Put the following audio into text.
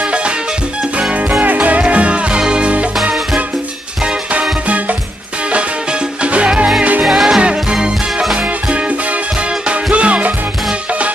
Yeah. Yeah, yeah. Come on.